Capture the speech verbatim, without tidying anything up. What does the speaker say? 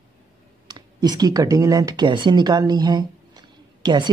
इसकी cutting length कैसे निकालनी है, कैसे।